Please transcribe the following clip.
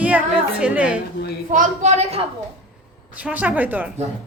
কি একটা ছেলে। ফল পরে খাবো। শশা কই তোর?